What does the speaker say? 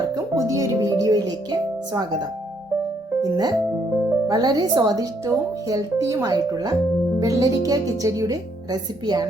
എല്ലാവർക്കും പുതിയൊരു വീഡിയോയിലേക്ക് സ്വാഗതം. ഇന്ന് വളരെ സ്വാദിഷ്ടവും ഹെൽത്തിയുമായിട്ടുള്ള വെള്ളരിക്ക കിച്ചടിയുടെ റെസിപ്പിയാണ്.